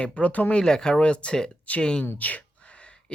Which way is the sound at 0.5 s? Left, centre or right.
Centre.